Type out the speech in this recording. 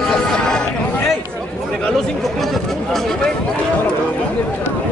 ¡Ey! Regaló 5 pinches puntos, güey.